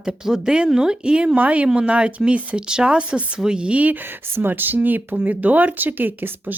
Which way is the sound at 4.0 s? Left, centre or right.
Right.